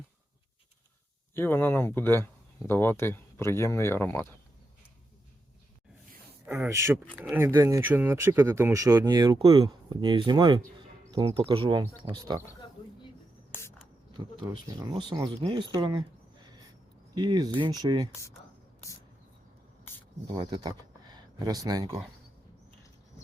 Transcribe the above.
І вона нам буде давати приємний аромат. Щоб ніде нічого не напшикати, тому що однією рукою, однією знімаю, тому покажу вам ось так. Тобто ось ми наносимо з однієї сторони і з іншої. Давайте так, рясненько.